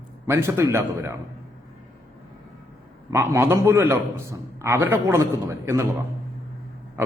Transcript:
മനുഷ്യത്വമില്ലാത്തവരാണ്. മതം പോലും അല്ല അവർക്ക് പ്രശ്നം, അവരുടെ കൂടെ നിൽക്കുന്നവർ എന്നുള്ളതാണ്.